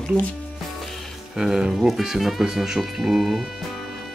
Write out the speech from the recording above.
В описі написано, що.